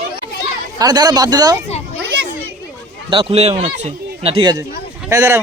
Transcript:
আরে দাঁড়া, বাদ দিয়ে দাও, দাঁড়া, খুলে যাবে মনে হচ্ছে। না, ঠিক আছে। এই দাঁড়া।